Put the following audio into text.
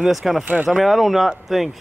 In this kind of fence. I mean, I do not think